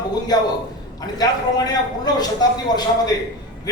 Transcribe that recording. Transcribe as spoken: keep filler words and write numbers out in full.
बघून घ्यावं. आणि त्याचप्रमाणे या पूर्ण शताब्दी वर्षामध्ये.